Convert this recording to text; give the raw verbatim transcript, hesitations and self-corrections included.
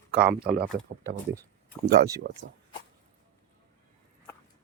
काम चालू आहे आपल्या कपड्यामध्ये जाळ शिवाचं.